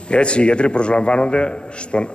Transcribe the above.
Έτσι, οι γιατροί προσλαμβάνονται στον